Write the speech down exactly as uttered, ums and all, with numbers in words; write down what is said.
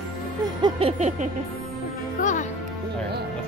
All right, let's